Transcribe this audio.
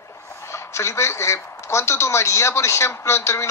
Felipe, ¿cuánto tomaría, por ejemplo, en términos